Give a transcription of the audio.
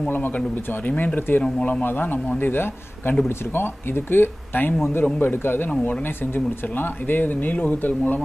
மூலமாக கண்டுபிடிச்சோம்? Reminder theorem மூலமாக தான் நம்ம வந்து இதை கண்டுபிடிச்சிருக்கோம். இதுக்கு டைம் வந்து ரொம்ப எடுக்காது, நம்ம உடனே செஞ்சு முடிச்சிடலாம். இதே இது நீள் வகுத்தல் மூலமாக.